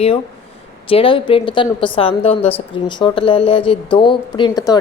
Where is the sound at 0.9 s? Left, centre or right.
Left.